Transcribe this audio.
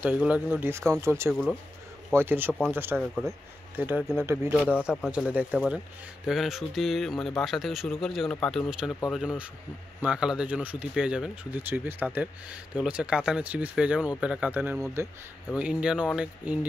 তো এগুলোর কিন্তু ডিসকাউন্ট চলছে, এগুলো 3550 টাকা করে। তো এটার কিন্তু একটা ভিডিও দেওয়া আছে, আপনারা চাইলে দেখতে পারেন। তো এখানে সুতি মানে বাসা থেকে শুরু করে যে কোনো পার্টি অনুষ্ঠানে পরার জন্য মা খালাদের জন্য সুতি পেয়ে যাবেন, সুতি থ্রি পিস তাঁতের। তো এগুলো হচ্ছে কাতানের থ্রি পিস পেয়ে যাবেন ওপেরা কাতানের মধ্যে, এবং ইন্ডিয়ানও অনেক।